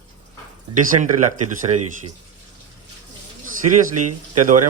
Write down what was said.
Dysentery लागते दुसऱ्या दिवशी. सिरियसली, त्या दोऱ्या.